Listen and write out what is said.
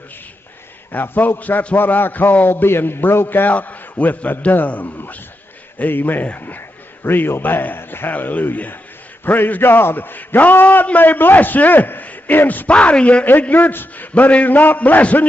Now, folks, that's what I call being broke out with the dumbs. Amen. Real bad. Hallelujah. Praise God. God may bless you in spite of your ignorance, but He's not blessing